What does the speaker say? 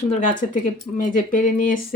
সুন্দর গাছের থেকে মেজে পেরে নিয়ে এসছে।